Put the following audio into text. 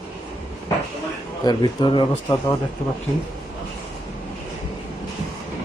এর ভিতরের অবস্থাটাও দেখতে পাচ্ছেন।